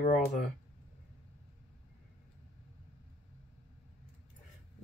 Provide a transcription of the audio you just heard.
Rather.